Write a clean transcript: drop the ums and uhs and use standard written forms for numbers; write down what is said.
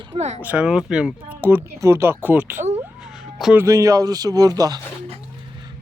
Sen unutmayın. Kurt burada kurt. Kurdun yavrusu burada.